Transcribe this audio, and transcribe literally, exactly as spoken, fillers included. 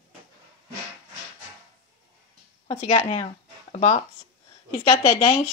What's he got now? A box? He's got that dang.